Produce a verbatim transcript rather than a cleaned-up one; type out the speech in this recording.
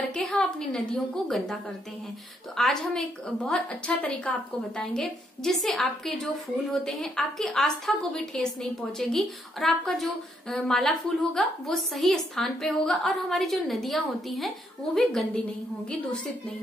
करके हम अपनी नदियों को गंदा करते हैं। तो आज हम एक बहुत अच्छा तरीका आपको बताएंगे जिससे आपके जो फूल होते हैं आपकी आस्था को भी ठेस नहीं पहुंचेगी और आपका जो माला फूल होगा वो सही स्थान पे होगा और हमारी जो नदियां होती हैं वो भी गंदी नहीं होंगी, दूषित नहीं।